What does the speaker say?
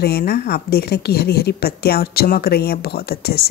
रहे हैं ना, आप देख रहे हैं कि हरी हरी पत्तियां और चमक रही हैं बहुत अच्छे से।